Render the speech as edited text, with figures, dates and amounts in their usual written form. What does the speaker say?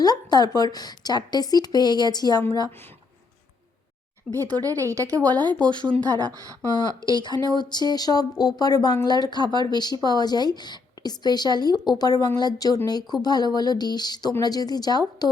তারপর 4টে সিট পেয়ে গেছি আমরা। ভেতরের এইটাকে বলা হয় বসুন্ধরা। এইখানে হচ্ছে সব ওপার বাংলার খাবার বেশি পাওয়া যায়, স্পেশালি ওপার বাংলার জন্যই খুব ভালো ভালো ডিশ। তোমরা যদি যাও তো।